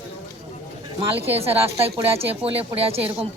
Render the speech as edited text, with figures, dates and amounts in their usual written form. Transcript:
মাল খেয়ে এসে রাস্তায় পড়ে আছে, পোলে পড়ে আছে, এরকম।